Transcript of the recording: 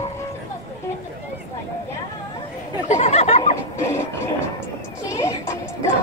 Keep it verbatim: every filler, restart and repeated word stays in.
Go.